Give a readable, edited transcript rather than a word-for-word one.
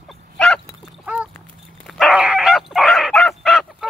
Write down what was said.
(no speech)